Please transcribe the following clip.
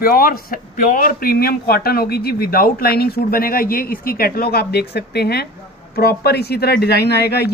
Pure premium cotton होगी जी, without lining suit बनेगा ये। इसकी कैटलॉग आप देख सकते हैं, प्रॉपर इसी तरह डिजाइन आएगा।